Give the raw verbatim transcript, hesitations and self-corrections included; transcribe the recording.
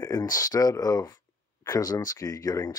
Instead of Kaczynski getting